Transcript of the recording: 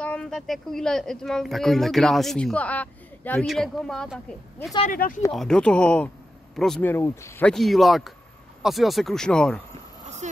Mám takovýhle, to mám Takovýhle krásný tričko a Davídek ho má taky. Něco jde dalšího. A do toho pro změnu třetí vlak, asi zase Krušnohor. Asi.